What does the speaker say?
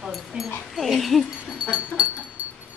Hey.